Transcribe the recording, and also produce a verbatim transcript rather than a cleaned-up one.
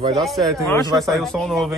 Vai dar certo, hein? Hoje vai sair o som novo, hein?